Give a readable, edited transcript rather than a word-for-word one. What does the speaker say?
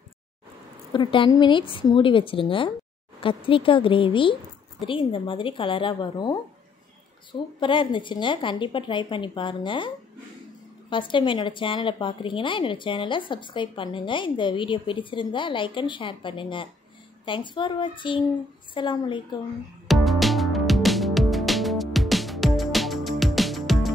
ஒரு 10 மினிட்ஸ் மூடி வச்சுருங்க. கத்திரிக்காய் கிரேவி இந்த மாதிரி கலராக வரும். சூப்பராக இருந்துச்சுங்க. கண்டிப்பாக ட்ரை பண்ணி பாருங்கள். ஃபஸ்ட் டைம் என்னோடய சேனலை பார்க்குறீங்கன்னா என்னோடய சேனலை சப்ஸ்கிரைப் பண்ணுங்கள். இந்த வீடியோ பிடிச்சிருந்தால் like and share பண்ணுங்கள். Thanks for வாட்சிங். அஸ்ஸலாமு அலைக்கும்.